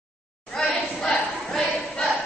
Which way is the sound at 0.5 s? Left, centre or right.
Centre.